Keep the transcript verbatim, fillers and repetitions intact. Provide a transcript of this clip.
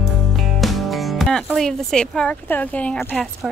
Not leave the state park without getting our passport.